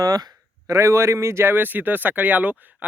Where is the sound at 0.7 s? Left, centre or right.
Right.